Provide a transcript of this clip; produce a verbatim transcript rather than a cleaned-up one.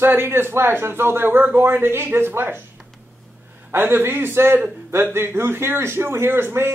Said eat his flesh, and so they were going to eat his flesh. And if he said that the, who hears you hears me,